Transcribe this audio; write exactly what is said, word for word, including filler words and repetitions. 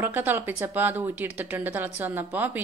ചോറൊക്കെ തിളപ്പിച്ചപ്പോൾ അത് ഊറ്റിയെടുത്തിട്ടുണ്ട് തിളച്ച് വന്നപ്പോൾ.